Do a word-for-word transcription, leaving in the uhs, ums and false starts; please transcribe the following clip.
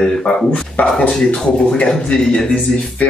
Pas ouf. Par contre, il est trop beau, regardez, il y a des effets.